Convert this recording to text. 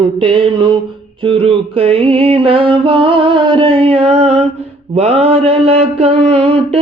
కంటెను చురుకైన వారయ్యా, వారల కంటే.